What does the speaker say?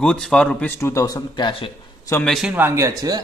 Goods for ₹2000 cash. So machine வாங்கியாச்சு.